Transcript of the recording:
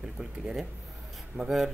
बिल्कुल क्लियर है। मगर।